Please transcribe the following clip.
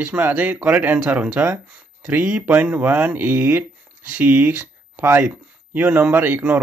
यसमा अझै correct answer हुन्छ 3.1865। यो नम्बर इग्नोर।